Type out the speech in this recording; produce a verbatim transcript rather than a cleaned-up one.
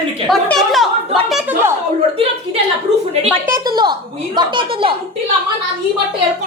ಬಟ್ಟೆ ಎತ್ಲು, ಬಟ್ಟೆ ಎತ್ತದ್ಲು. ಅವ್ಳು ಹೊಡ್ದಿರೋದಕ್ಕೆ ಇದೆಲ್ಲ ಪ್ರೂಫ್ ನಡಿ. ಬಟ್ಟೆ ಎತ್ತದ್ಲು, ಬಟ್ಟೆ ಎತ್ತದ್ಲು. ಮುಟ್ಟಿಲ್ಲ ಅಮ್ಮ, ನಾನು ಈ ಬಟ್ಟೆ.